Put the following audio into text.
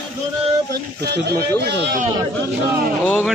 સુરતમાં કેવું છે?